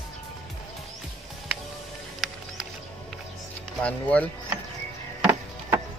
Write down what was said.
Manual.